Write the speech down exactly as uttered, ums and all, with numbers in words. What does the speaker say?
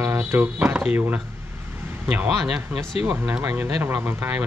Trượt ba chiều nè, nhỏ à nha, nhỏ xíu à nè, các bạn nhìn thấy trong lòng bàn tay mình.